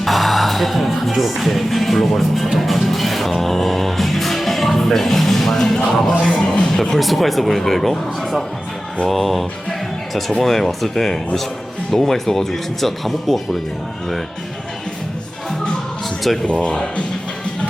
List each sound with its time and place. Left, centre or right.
0.0 s music: centre
6.3 s speech: left; by 9.4 s centre
10.4 s speech: centre
16.5 s speech: left